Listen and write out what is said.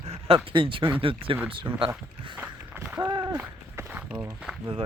A 5 minut nie wytrzymała. O, no.